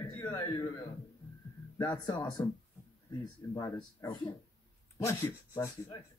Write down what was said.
일어나야지 그러면. That's awesome. Please invite us, Elkie. Bless you. Bless you.